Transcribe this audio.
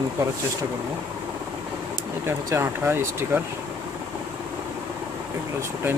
করার চেষ্টা করব। এটা হচ্ছে আঠা স্টিকার, এগুলো ছুটাই।